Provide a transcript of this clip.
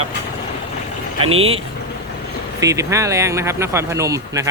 อันนี้ 45 แรงนะครับ นครพนมนะครั